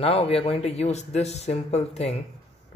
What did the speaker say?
Now we are going to use this simple thing.